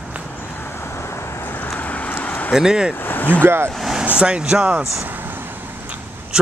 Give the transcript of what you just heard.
And then you got St. John's.